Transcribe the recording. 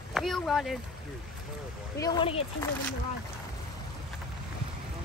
Real rodded. We don't want to get tangled in the rod.